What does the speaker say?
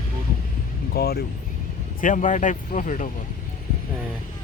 গরু। সিয়াম ভাই type profit হবো। হ্যাঁ।